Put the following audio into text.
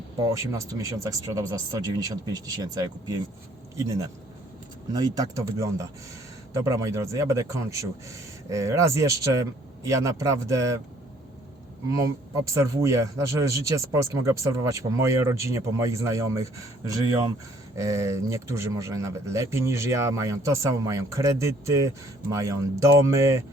Po 18 miesiącach sprzedał za 195 tysięcy, a ja kupiłem inne. No i tak to wygląda. Dobra, moi drodzy, ja będę kończył. Raz jeszcze, ja naprawdę obserwuję, znaczy życie z Polski mogę obserwować po mojej rodzinie, po moich znajomych. Żyją niektórzy może nawet lepiej niż ja, mają to samo, mają kredyty, mają domy.